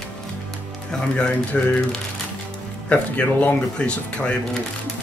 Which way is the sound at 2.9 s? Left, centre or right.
Left.